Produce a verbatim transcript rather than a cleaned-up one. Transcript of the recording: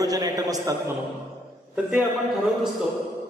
Hydrogen atom असतात म्हणून, तर ते आपण ठरवत असतो.